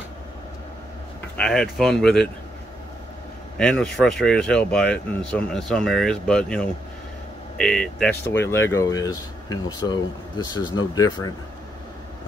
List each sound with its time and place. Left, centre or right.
1.3 s speech: centre
3.5 s speech: centre